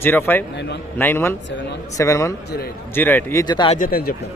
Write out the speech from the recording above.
05 91 71 71 08. ఈ జత ఆ జత అని చెప్పిన.